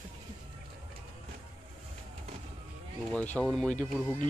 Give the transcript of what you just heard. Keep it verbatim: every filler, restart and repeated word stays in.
Bhuban sound Mahidipur Hooghly.